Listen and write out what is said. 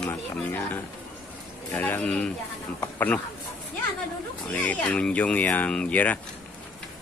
Makamnya dalam tampak penuh oleh pengunjung yang ziarah.